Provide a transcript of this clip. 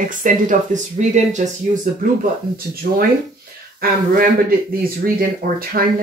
Extended of this reading, just use the blue button to join. Remember that these reading are timeless.